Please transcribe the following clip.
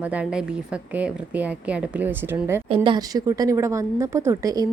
അതാണ്ട് ബീഫൊക്കെ വൃത്തിയാക്കി അടുപ്പിൽ വെച്ചിട്ടുണ്ട്. എന്റെ ഹർഷിക്കുട്ടൻ ഇവിടെ വന്നപ്പോൾ തൊട്ട്.